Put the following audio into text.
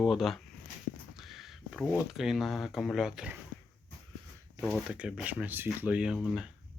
Проводка і на акумулятор. Того таке більш-менш світло є у мене.